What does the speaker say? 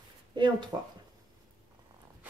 Et en 3.